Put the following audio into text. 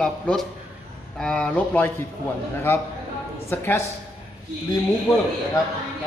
รับรถ ลบรอยขีดข่วนนะครับ Scratch Remover นะครับ